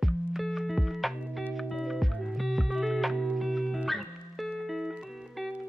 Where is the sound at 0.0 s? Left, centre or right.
Centre.